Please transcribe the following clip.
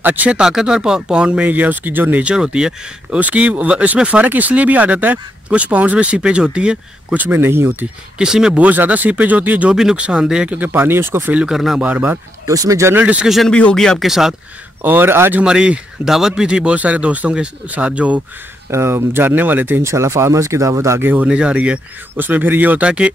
अच्छे ताकतवर पॉन्ड में या उसकी जो नेचर होती है उसकी, इसमें फ़र्क इसलिए भी आ जाता है, कुछ पॉन्ड्स में सीपेज होती है, कुछ में नहीं होती। किसी में बहुत ज़्यादा सीपेज होती है जो भी नुकसानदेह है, क्योंकि पानी उसको फिल करना बार बार। तो इसमें जनरल डिस्कशन भी होगी आपके साथ। और आज हमारी दावत भी थी बहुत सारे दोस्तों के साथ जो जानने वाले थे। इंशाल्लाह फार्मर्स की दावत आगे होने जा रही है। उसमें फिर ये होता है कि।